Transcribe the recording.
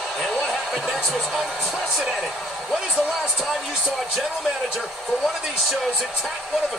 And what happened next was unprecedented. When is the last time you saw a general manager for one of these shows attack one of